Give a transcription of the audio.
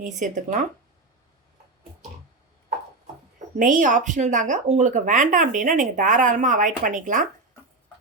நெய் சேர்த்துக்கலாம். நெய் ஆப்ஷனல் தாங்க. உங்களுக்கு வேண்டாம் அப்படின்னா நீங்கள் தாராளமாக அவாய்ட் பண்ணிக்கலாம்.